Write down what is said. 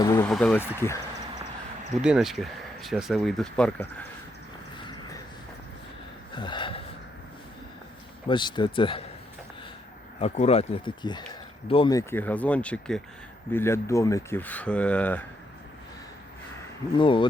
Було показати такі будиночки. Зараз я вийду з парка. Бачите, це акуратні такі домики, газончики біля домиків. Ну,